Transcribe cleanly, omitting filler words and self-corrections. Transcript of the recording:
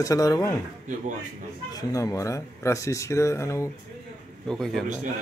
Chalari bormi? Yo'q, bo'lgan shundan. Shundan bor, a? Rossiyskida anavi yo'q ekanda.